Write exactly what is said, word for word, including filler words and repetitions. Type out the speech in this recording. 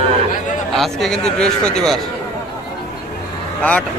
আজকে কিন্তু বৃহস্পতিবার আট।